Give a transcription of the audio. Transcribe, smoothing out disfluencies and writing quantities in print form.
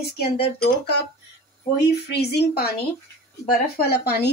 इसके अंदर 2 कप वही फ्रीजिंग पानी, बर्फ़ वाला पानी।